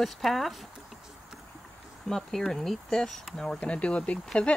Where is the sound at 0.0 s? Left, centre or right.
Centre.